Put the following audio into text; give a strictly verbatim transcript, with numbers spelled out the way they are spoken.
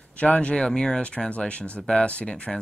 John J. O'Meara's translation is the best. He didn't translate.